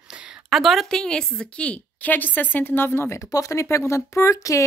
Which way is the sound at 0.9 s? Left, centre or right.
Centre.